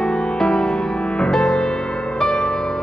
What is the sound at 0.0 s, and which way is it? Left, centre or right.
Music, centre.